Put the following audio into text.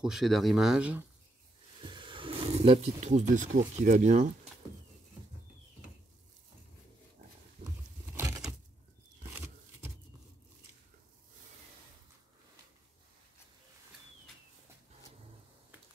Crochet d'arrimage, la petite trousse de secours qui va bien.